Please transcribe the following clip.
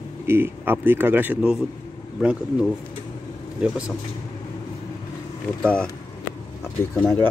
E aplica a graxa de novo, branca de novo. Entendeu, pessoal? Vou tá aplicando a